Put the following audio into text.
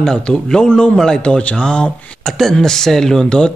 နောက်သို့ လုံးလုံးမလိုက်သောကြောင့် အသက် 20 လွန်သော